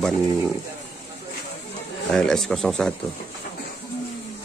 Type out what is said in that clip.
Ban ALS 01.